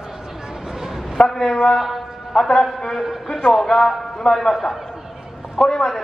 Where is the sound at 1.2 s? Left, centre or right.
Left.